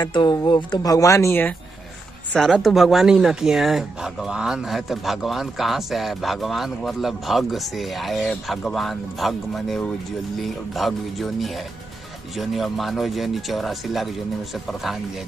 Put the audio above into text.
तो वो तो भगवान ही है, सारा तो भगवान ही ना किए हैं। भगवान है तो भगवान कहाँ से आए? भगवान मतलब भग से आए। भगवान भग माने वो जो भग जोनी है, जोनी और मानव जोनी 84 लाख जोनी में से प्रधान।